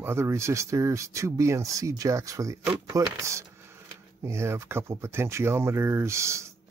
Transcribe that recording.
Other resistors, two BNC jacks for the outputs. We have a couple potentiometers.